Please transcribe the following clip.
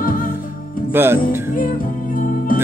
But